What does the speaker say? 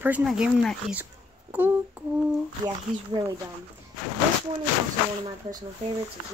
Person that gave him that is Cuckoo. Yeah, he's really dumb. This one is also one of my personal favorites. It's